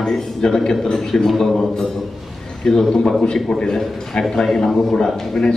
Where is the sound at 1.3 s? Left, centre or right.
Centre.